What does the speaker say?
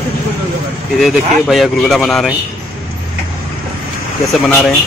इधर देखिए भैया गुलगुला बना रहे हैं, कैसे बना रहे हैं।